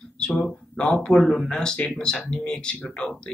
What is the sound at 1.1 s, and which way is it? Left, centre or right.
Speech, centre.